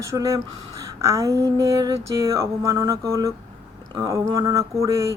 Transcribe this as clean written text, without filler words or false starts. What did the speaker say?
আসলে আইনের যে অবমাননা করে।